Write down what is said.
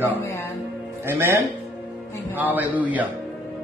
God. Amen. Amen? Amen. Hallelujah.